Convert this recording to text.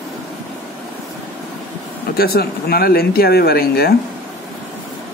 Okay, so நல்லா லென்த்தியாகவே வரைங்க.